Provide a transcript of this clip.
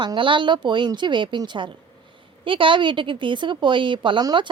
మంగళాల్లో పోయించి వేపించారు. ఇక వీటికి తీసుకుపోయి పొలంలో.